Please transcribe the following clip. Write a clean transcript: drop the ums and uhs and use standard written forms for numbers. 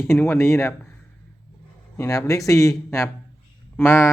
ในวันนี้นะครับ นี่นะครับเลข4นะครับ มา